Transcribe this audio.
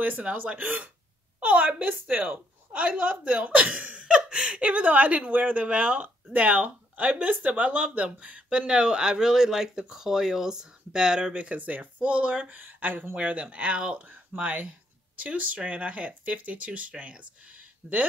And I was like, oh, I missed them. I love them. Even though I didn't wear them out. Now, I miss them. I love them. But no, I really like the coils better because they're fuller. I can wear them out. My 2 strand, I had 52 strands. This